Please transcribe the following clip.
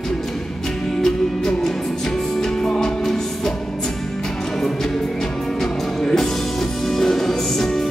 We were both just a college fault.